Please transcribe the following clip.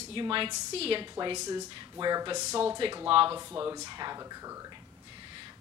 You might see in places where basaltic lava flows have occurred.